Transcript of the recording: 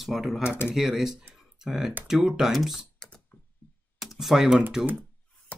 What will happen here is 2 times 512.